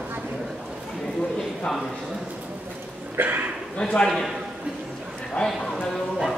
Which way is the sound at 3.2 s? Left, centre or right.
Right.